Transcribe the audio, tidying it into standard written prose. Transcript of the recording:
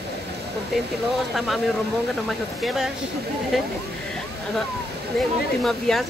Kontente loos, tanba ami rombongan mai hotu kedas. Agora, ne'e última viajen.